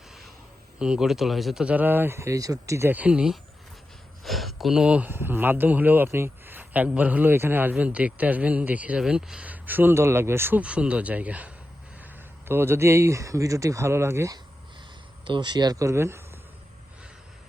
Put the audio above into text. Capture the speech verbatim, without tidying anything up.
গড়ে তোলা হয়েছে। তো যারা এই রিসোর্টটি দেখেননি, কোনো মাধ্যম হলেও আপনি একবার হলেও এখানে আসবেন, দেখতে আসবেন, দেখে যাবেন, সুন্দর লাগবে, খুব সুন্দর জায়গা। তো যদি এই ভিডিওটি ভালো লাগে তো শেয়ার করবেন।